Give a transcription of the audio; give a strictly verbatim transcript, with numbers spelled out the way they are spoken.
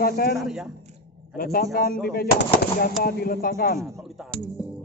Gasen, letakkan di meja, senjata diletakkan.